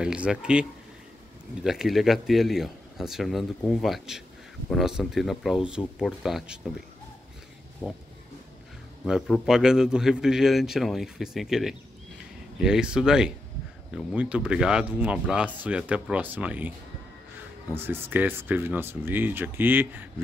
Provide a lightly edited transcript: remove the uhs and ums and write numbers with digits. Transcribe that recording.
Eles aqui e daquele HT ali, ó, acionando com o watt, com a nossa antena para uso portátil também. Bom, não é propaganda do refrigerante não, hein? Foi sem querer. E é isso daí. Meu muito obrigado, um abraço e até a próxima aí. Não se esqueça de inscrever no nosso vídeo aqui.